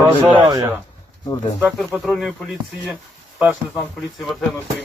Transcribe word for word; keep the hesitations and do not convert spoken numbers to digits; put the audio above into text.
Здоров'я. Інспектор патрульної поліції, старший лейтенант поліції Мартинов Сергій.